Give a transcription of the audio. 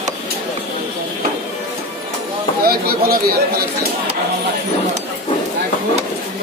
কই ফেলাবি?